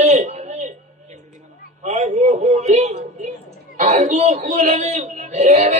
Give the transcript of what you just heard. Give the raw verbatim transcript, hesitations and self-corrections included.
Aku.